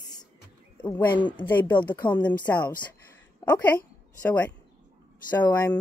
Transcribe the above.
When they build the comb themselves. Okay, so what? So I'm